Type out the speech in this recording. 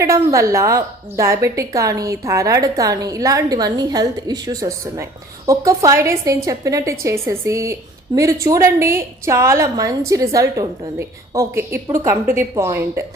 పెట్టడం వల్ల డయాబెటిక్ కానీ థైరాయిడ్ కానీ ఇలాంటివన్నీ హెల్త్ ఇష్యూస్ వస్తున్నాయి. ఒక్క 5 డేస్ నేను చెప్పినట్టు చేసేసి మీరు చూడండి, చాలా మంచి రిజల్ట్ ఉంటుంది. ఓకే, ఇప్పుడు come to the point.